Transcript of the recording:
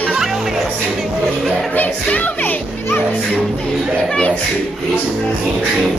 Rack City, bitch. Rack, Rack City, bitch. Rack City, bitch. Rack, Rack City, bitch. 10, 10.